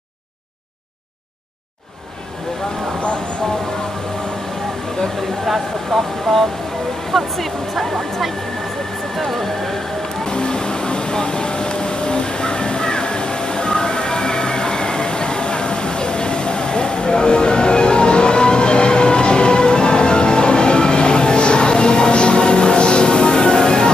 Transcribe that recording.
Wir dürfen Interesse auf die Achterbahn. I can't see if I'm what I'm taking because it's so dark.